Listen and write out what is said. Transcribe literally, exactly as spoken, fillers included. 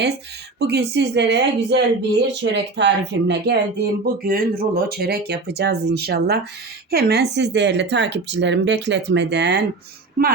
Bugün sizlere güzel bir çörek tarifimle geldim. Bugün rulo çörek yapacağız inşallah. Hemen siz değerli takipçilerim bekletmeden.